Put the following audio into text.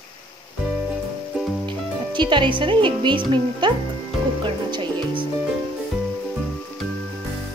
अच्छी तरह से एक 20 मिनट तक कुक करना चाहिए इसे।